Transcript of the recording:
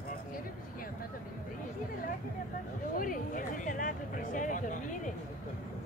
Lori, e xe stà là 2 o 3 sere a dormire.